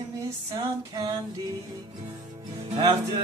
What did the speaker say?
Give me some candy after.